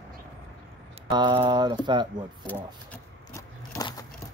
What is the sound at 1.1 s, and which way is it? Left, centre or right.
Speech, centre.